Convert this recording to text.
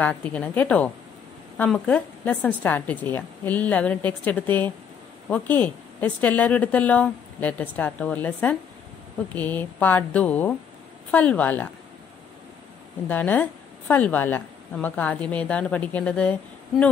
പ്രാർത്ഥിക്കണം കേട്ടോ. നമുക്ക് ലെസൺ സ്റ്റാർട്ട് ചെയ്യാം. എല്ലാവരും ടെക്സ്റ്റ് എടുത്തേ. ഓക്കെ, ടെക്സ്റ്റ് എല്ലാവരും എടുത്തല്ലോ. Let start our lesson. Okay, part 2 ഫൽവാല. എന്താണ് ഫൽവാല? നമുക്ക് ആദ്യം ഏതാണ് പഠിക്കേണ്ടത്?